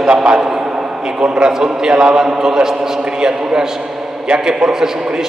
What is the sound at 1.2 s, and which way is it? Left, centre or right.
A man's voice, right.